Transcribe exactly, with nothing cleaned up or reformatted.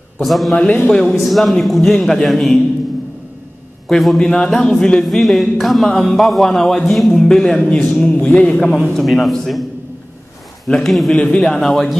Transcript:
Kwa sababu malengo ya Uislamu ni kujenga jamii. Kwa hivyo binadamu vile vile kama ambavyo ana wajibu mbele ya Mwenyezi Mungu yeye kama mtu binafsi, lakini vile vile ana wajibu.